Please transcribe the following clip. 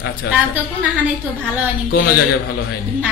আচ্ছা, তাও তো কোনো হানি তো ভালো হয়নি, কোনো জায়গায় ভালো হয়নি।